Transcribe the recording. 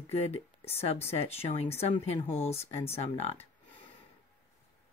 Good subset showing some pinholes and some not.